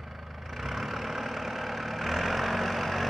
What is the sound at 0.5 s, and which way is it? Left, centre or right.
Vehicle, centre.